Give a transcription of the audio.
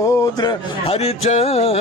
Rudra Harichand.